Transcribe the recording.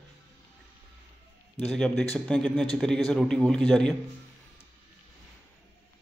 जैसे कि आप देख सकते हैं कितने अच्छी तरीके से रोटी गोल की जा रही है।